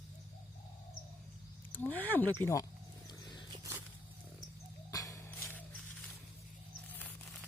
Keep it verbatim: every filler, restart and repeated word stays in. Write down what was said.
งามเลยพี่น้อง